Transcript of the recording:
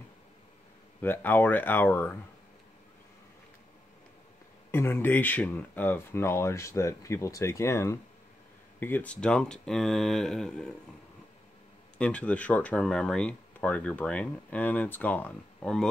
The hour-to-hour inundation of knowledge that people take in, it gets dumped into the short-term memory part of your brain, and it's gone. Or